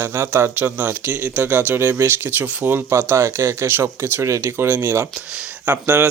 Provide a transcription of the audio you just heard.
না, তার জন্য আর কি। এটা গাজরে বেশ কিছু ফুল পাতা একে একে সব কিছু রেডি করে নিলাম। আপনারা।